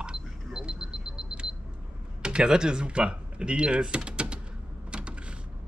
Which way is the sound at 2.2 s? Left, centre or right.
Right.